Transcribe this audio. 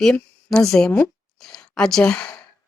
на зиму, адже